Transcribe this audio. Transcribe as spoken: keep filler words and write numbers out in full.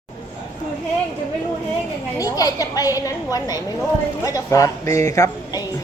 คือแห้งจนไม่รู้แห้งยังไง นี่แกจะไปไอ้นั้นวันไหนไม่รู้ว่าจะ สวัสดีครับ ไอ้